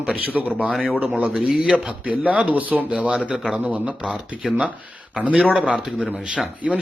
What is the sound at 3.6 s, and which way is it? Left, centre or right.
Speech, right.